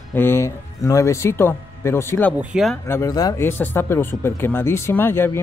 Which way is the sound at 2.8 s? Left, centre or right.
Centre.